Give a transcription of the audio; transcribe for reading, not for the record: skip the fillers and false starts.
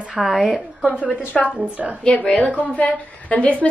Height. Comfy with the strap and stuff. Yeah, really comfy. And this